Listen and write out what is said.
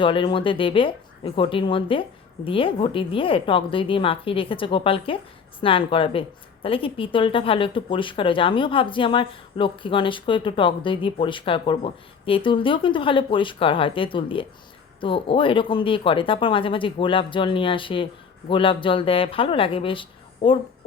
জলের মধ্যে দেবে, ওই ঘটির মধ্যে দিয়ে, ঘটি দিয়ে টক দই দিয়ে মাখিয়ে রেখেছে গোপালকে, স্নান করাবে। তাহলে কি পিতলটা ভালো একটু পরিষ্কার হয়ে যায়। আমিও ভাবছি আমার লক্ষ্মী গণেশকেও একটু টক দই দিয়ে পরিষ্কার করব। তেঁতুল দিয়েও কিন্তু ভালো পরিষ্কার হয়, তেঁতুল দিয়ে। তো ও এরকম দিয়ে করে। তারপর মাঝে মাঝে গোলাপ জল নিয়ে আসে, গোলাপ জল দেয়, ভালো লাগে বেশ। ওর।